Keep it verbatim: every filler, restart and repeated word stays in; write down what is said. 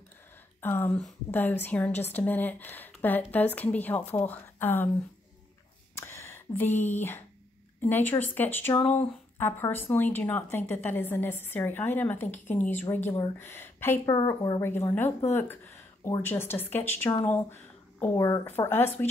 Um, those here in just a minute, but those can be helpful. Um, the Nature Sketch Journal, I personally do not think that that is a necessary item. I think you can use regular paper or a regular notebook or just a sketch journal, or for us, we